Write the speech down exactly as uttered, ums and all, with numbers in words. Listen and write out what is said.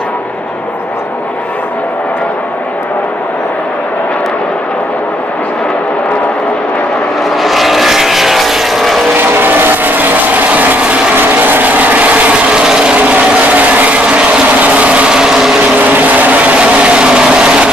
(no speech)